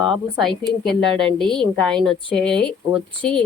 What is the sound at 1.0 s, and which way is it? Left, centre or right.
Speech, centre.